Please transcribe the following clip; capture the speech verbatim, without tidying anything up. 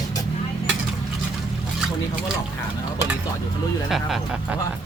คนนี้เขาก็หลอกถามนะครับว่าเปิดรีสอร์ทอยู่เขารู้อยู่แล้วนะครับผมเพราะว่า